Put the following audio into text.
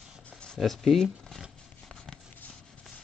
SP.